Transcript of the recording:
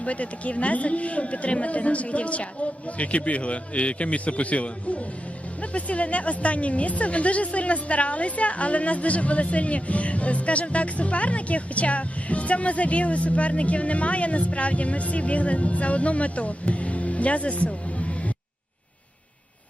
Зробити такий внесок, підтримати наших дівчат. Скільки бігли і яке місце посіли? Ми посіли не останнє місце, ми дуже сильно старалися, але в нас дуже були сильні, скажімо так, суперники. Хоча в цьому забігу суперників немає насправді. Ми всі бігли за одну мету для ЗСУ.